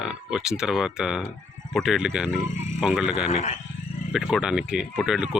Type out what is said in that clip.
వచ్చిన తర్వాత పొటేళ్ళు కానీ పొంగళ్ళు కానీ పెట్టుకోవడానికి పొటేళ్ళు.